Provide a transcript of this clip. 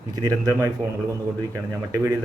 എനിക്ക് നിരന്തരമായി ഫോണുകൾ വന്നുകൊണ്ടിരിക്കുകയാണ്. ഞാൻ മറ്റേ വീഡിയോയിൽ.